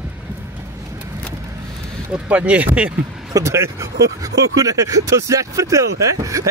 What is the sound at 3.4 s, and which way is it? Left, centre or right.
Speech, right.